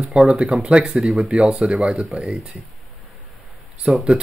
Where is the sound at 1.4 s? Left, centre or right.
Right.